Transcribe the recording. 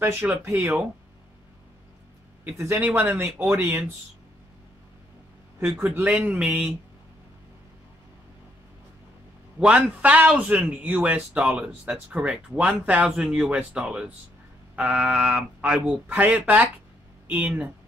Special appeal. If there's anyone in the audience who could lend me 1,000 US dollars, that's correct, 1,000 US dollars. I will pay it back in